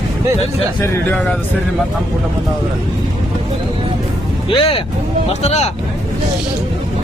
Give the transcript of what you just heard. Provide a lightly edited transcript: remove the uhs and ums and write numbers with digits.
ಸರಿ ಸರಿ, ಹಿಡಿಯುವಾಗ ಅದು ಸರಿ, ಮತ್ತೆ ನಮ್ಮ ಕೂಟ ಬಂದವ್ರ. ಏ ಮಸ್ತರ.